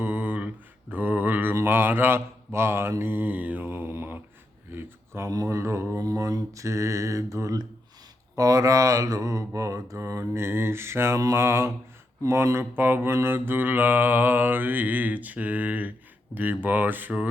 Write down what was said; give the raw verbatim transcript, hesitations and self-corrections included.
ঢোল মারা বাণী ওমা হৃৎকমল মঞ্চে দোলে। করালো বদনে শ্যামা মন পবন দুলাইছে দিবস।